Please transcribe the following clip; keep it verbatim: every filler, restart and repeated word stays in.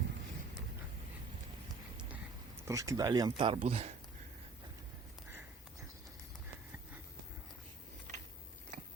Трошки далі янтар буде.